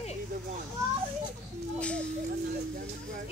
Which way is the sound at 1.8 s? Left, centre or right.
Centre.